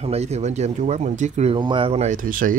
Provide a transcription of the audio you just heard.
Hôm nay giới thiệu với anh chị em chú bác mình chiếc Renoma con này Thụy Sĩ.